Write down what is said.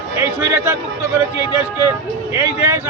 এই স্বৈরাচার মুক্ত করেছি এই দেশকে। এই দেশ।